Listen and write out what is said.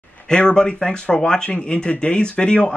Hey everybody, thanks for watching. In today's video,